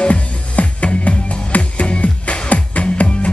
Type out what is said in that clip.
(no speech)